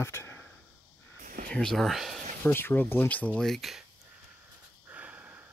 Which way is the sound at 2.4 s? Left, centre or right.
Left.